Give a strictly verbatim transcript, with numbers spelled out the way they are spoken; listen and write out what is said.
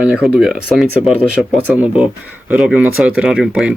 Hoduje. Samice bardzo się opłaca, no bo robią na całe terrarium pajęczyny.